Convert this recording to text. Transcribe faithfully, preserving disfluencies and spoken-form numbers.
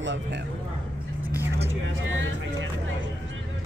Love him.